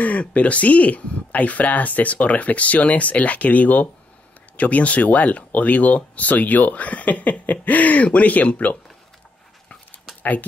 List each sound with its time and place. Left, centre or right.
0.0 s speech: left